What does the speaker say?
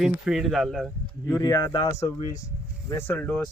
Green feed झालं, urea 10-26, vessel dose.